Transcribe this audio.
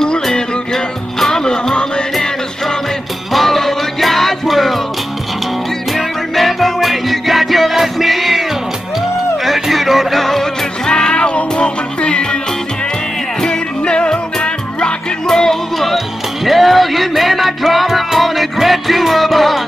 Little girl, I'm a humming and a strumming all over God's world. You can't remember when you got your last meal, and you don't know just how a woman feels. You can't know what rock and roll was till you met my drummer on a grab to a bus.